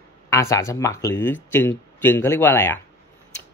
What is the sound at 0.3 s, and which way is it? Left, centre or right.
Speech, centre.